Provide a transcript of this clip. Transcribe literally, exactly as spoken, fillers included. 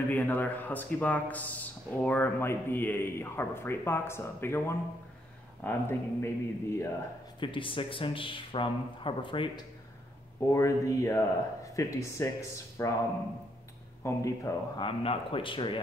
Be another Husky box, or it might be a Harbor Freight box, a bigger one. I'm thinking maybe the uh, fifty-six inch from Harbor Freight or the uh, fifty-six from Home Depot. I'm not quite sure yet.